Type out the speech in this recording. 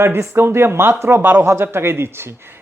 Discount দিয়ে মাত্র 12,000 টাকায় দিচ্ছি।